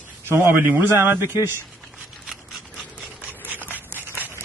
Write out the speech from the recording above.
شما آب لیمو رو زحمت بکش.